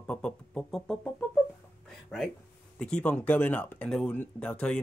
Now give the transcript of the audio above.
Right? They keep on going up, and they'll tell you.